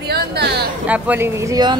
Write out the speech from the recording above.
La Polivisión.